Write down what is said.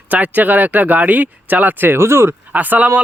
চার চাকার একটা গাড়ি চালাচ্ছে। হুজুর আসসালামু।